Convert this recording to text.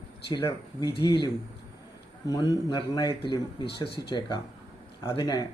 ചിലർ വിധിയിലും മുൻനിർണയത്തിലും വിശ്വസിച്ചേക്കാം. അതിന്